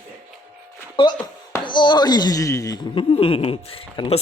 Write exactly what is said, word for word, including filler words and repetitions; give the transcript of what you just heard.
เออโอ้ย คันบ่